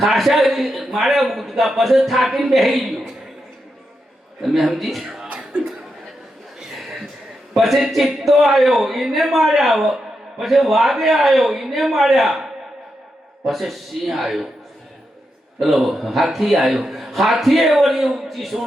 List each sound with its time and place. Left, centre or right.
0.0 s speech: centre
4.4 s speech: centre
5.3 s chuckle: centre
7.5 s speech: centre
15.6 s speech: centre